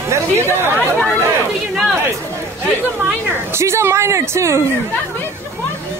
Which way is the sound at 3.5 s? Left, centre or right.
Right.